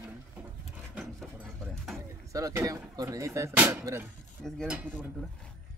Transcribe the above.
Vamos a correr para allá. Solo quería un corridita esta, espérate, espérate. ¿Ya si quieren puto corritura?